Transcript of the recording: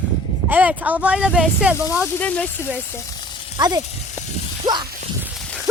Evet, Albayla BS, Ronaldo ile Messi BS. Hadi.